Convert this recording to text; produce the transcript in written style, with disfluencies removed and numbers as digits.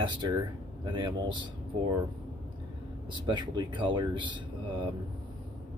Master enamels for the specialty colors.